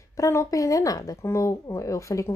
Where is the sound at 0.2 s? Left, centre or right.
Left.